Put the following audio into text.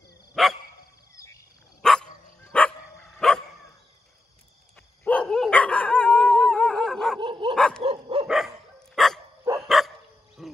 (no speech)